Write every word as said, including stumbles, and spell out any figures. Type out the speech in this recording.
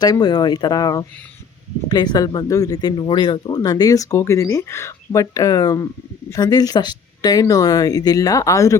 Time ಈ ಥರ ಪ್ಲೇಸಲ್ಲಿ ಬಂದು ಈ ರೀತಿ ನೋಡಿರೋದು. ನಂದಿ ಹಿಲ್ಸ್ಗೆ ಹೋಗಿದ್ದೀನಿ, ಬಟ್ ನಂದಿ ಹಿಲ್ಸ್ ಅಷ್ಟೇನು ಇದಿಲ್ಲ ಆದರೂ.